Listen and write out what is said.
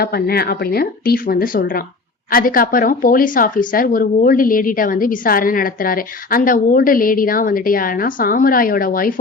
பண்ண அப்படின்னு தீஃப் வந்து சொல்றான். அதுக்கப்புறம் போலீஸ் ஆபீசர் ஒரு ஓல்டு லேடிட்ட வந்து விசாரணை நடத்துறாரு. அந்த ஓல்டு லேடி தான் வந்துட்டு யாருன்னா சாமுராயோட ஒய்ஃப்.